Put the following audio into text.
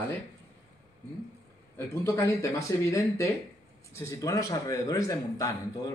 ¿Vale? El punto caliente más evidente se sitúa en los alrededores de Montán, en todo el